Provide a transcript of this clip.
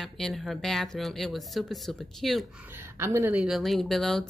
In her bathroom. It was super, super cute. I'm going to leave the link below.